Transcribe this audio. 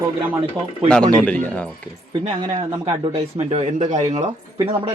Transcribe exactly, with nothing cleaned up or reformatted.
പ്രോഗ്രാമാണ് ഇപ്പോൾ നടന്നുകൊണ്ടിരിക്കുക. ആ, ഓക്കെ. പിന്നെ അങ്ങനെ നമുക്ക് അഡ്വർടൈസ്മെന്റോ എന്ത് കാര്യങ്ങളോ, പിന്നെ നമ്മുടെ.